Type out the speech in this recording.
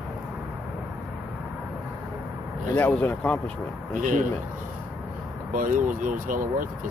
And that was an accomplishment, an achievement. But it was hella worth it.